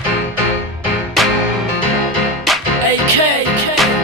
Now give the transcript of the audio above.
AK.